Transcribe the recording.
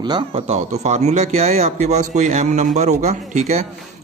पता हो। तो फार्मूला क्या है, आपके पास कोई m number होगा, ठीक है।